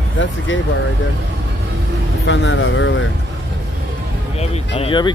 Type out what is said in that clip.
That's the gay bar right there. I found that out earlier. You gotta be